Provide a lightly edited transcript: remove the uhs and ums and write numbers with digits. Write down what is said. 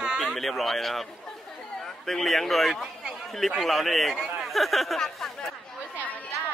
กินไปเรียบร้อยนะครับ ซึ่งเลี้ยงโดยพี่ลิฟของเรานั่นเอง แสงมันจ้า